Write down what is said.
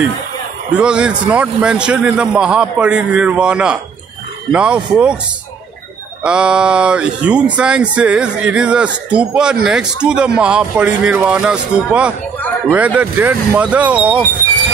Because it's not mentioned in the Mahaparinirvana. Now folks, Hiuen Tsang says it is a stupa next to the Mahaparinirvana stupa where the dead mother of